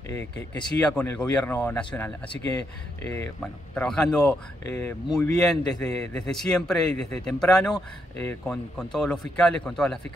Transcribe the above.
Que siga con el gobierno nacional. Así que, bueno, trabajando muy bien desde siempre y desde temprano, con todos los fiscales, con todas las fiscales.